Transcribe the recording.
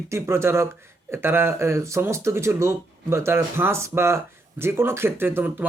প্রচারক, তারা সমস্ত কিছু লোভ বা তারা ফাঁস বা যে কোনো ক্ষেত্রে তোমার।